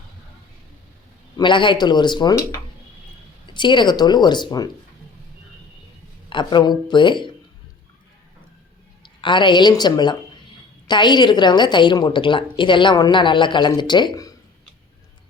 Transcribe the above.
மிளகாய்த்தூள் 1 ஸ்பூன், சீரகத்தூள் 1 ஸ்பூன், அப்புறம் உப்பு, அரை எலுமிச்சம்பழம். தயிர் இருக்கிறவங்க தயிரும் போட்டுக்கலாம். இதெல்லாம் ஒன்றா நல்லா கலந்துட்டு.